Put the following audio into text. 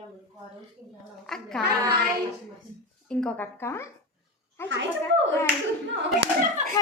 అక్క, ఇంకొక అక్క. హాయ్ చెప్పు.